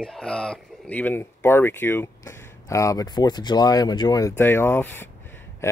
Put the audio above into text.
Even barbecue. But 4th of July, I'm enjoying the day off.